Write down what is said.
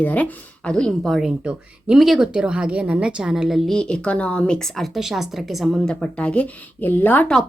ಅದು ಇಂಪಾರ್ಟೆಂಟು. ನಿಮಗೆ ಗೊತ್ತಿರೋ ಹಾಗೆ ನನ್ನ ಚಾನಲಲ್ಲಿ ಎಕನಾಮಿಕ್ಸ್, ಅರ್ಥಶಾಸ್ತ್ರಕ್ಕೆ ಸಂಬಂಧಪಟ್ಟ ಹಾಗೆ ಎಲ್ಲ ಟಾಪಿಕ್.